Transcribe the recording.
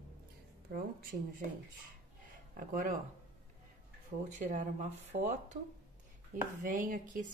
Prontinho, gente. Agora, ó, vou tirar uma foto e venho aqui.